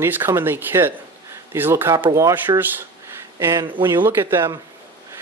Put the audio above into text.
These come in the kit, these little copper washers, and when you look at them,